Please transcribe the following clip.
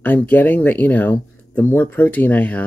I'm getting that, you know, the more protein I have,